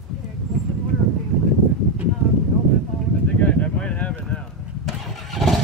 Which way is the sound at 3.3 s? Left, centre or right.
Left.